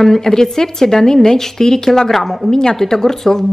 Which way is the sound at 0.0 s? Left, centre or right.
Centre.